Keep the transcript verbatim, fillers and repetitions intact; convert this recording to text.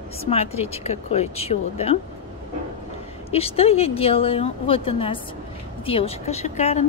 Смотрите, какое чудо. И что я делаю? Вот у нас девушка шикарная.